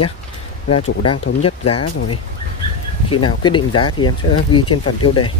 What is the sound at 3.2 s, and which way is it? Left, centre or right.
Speech, centre.